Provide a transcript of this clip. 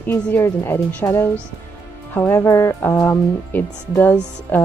Easier than adding shadows. However, it does